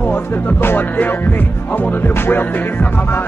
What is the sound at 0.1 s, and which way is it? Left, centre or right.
Music, left.